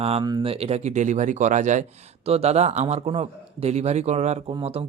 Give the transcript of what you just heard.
এটা কি ডেলিভারি করা যায়? তো দাদা, আমার কোনো ডেলিভারি করার মতন।